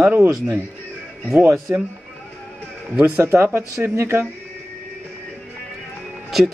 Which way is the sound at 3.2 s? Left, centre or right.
Right.